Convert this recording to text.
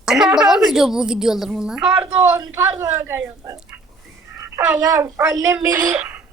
Annem babam izliyor bu videolarımı lan. Pardon, pardon arkadaşlar. Annem beni.